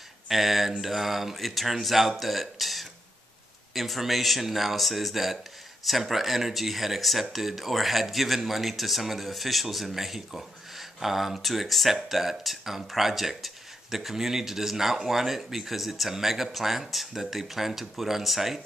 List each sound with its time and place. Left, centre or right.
0.3 s speech: centre